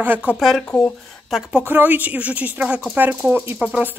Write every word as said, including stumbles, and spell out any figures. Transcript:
Trochę koperku, tak pokroić i wrzucić trochę koperku i po prostu.